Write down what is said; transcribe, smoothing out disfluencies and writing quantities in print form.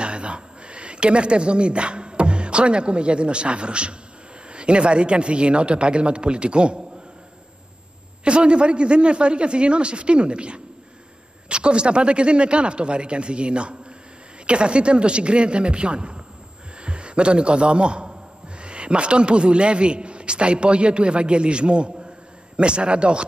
Εδώ. Και μέχρι τα 70 χρόνια ακούμε για δεινοσαύρους. Είναι βαρύ και ανθυγιεινό το επάγγελμα του πολιτικού; Εδώ είναι βαρύ και δεν είναι βαρύ και ανθυγιεινό να σε φτύνουνε πια. Τους κόβεις τα πάντα και δεν είναι καν αυτό βαρύ και ανθυγιεινό. Και θα έρθετε να το συγκρίνετε με ποιον; Με τον οικοδόμο; Με αυτόν που δουλεύει στα υπόγεια του Ευαγγελισμού με 48